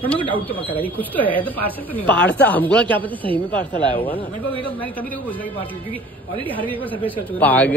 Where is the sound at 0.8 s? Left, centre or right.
Centre.